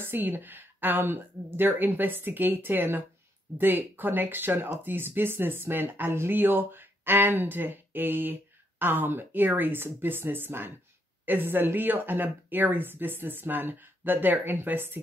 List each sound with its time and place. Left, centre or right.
0.0 s speech: right